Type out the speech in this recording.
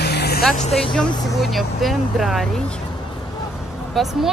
Так что идем сегодня в дендрарий. Посмотрим.